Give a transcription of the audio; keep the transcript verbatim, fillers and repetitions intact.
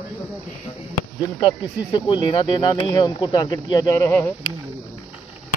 जिनका किसी से कोई लेना देना नहीं है, उनको टारगेट किया जा रहा है।